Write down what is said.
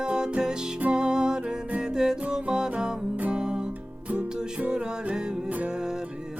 Ateş var ne de duman ama tutuşur alevler.